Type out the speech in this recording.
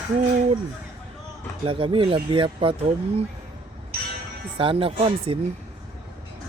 พูน แล้วก็มีระเบียบประถม อีสานนครศิลป์